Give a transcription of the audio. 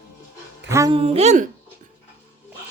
당근.